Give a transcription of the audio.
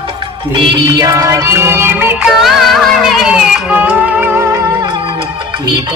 तेरी यादें मिटाने को।